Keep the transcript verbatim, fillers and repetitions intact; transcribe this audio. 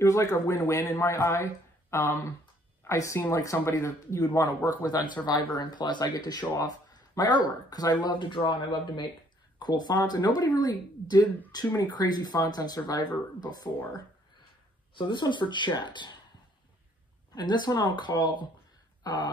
It was like a win-win in my eye. Um, I seem like somebody that you would want to work with on Survivor, and plus I get to show off my artwork because I love to draw and I love to make cool fonts, and nobody really did too many crazy fonts on Survivor before. So this one's for Chet. And this one I'll call uh,